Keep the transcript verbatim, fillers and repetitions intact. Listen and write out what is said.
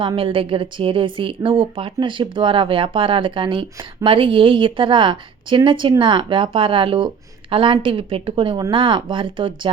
దగ్గర చేరేసి నువ్వు పార్ట్నర్షిప్ ద్వారా వ్యాపారాలు కానీ మరి ఏ ఇతర చిన్న చిన్న వ్యాపారాలు అలాంటివి పెట్టుకొని ఉన్నా వారితో.